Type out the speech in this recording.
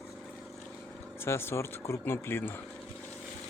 Це сорт крупноплідна.